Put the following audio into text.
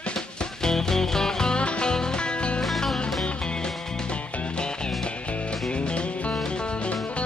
(no speech)